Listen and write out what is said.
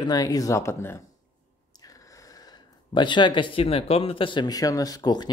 И западная. Большая гостиная комната, совмещенная с кухней.